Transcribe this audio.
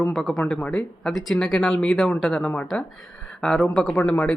Room పక్క పొంటి మడి, అది చిన్న కెనాల్ మీద ఉంటుంది అన్నమాట. ఆ రూమ్ పక్క పొంటి మడి.